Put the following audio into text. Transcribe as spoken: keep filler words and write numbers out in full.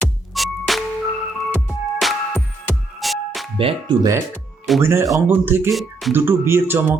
Back to back অভিনয় অঙ্গন থেকে দুটো বিয়ের চমক।